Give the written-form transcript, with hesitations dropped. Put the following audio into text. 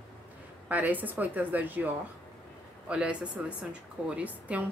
Parece as paletas da Dior. Olha essa seleção de cores. Tem um